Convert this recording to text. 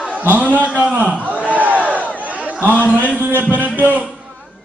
అవునా కాదా? ఆ రైతు చెప్పినట్టు.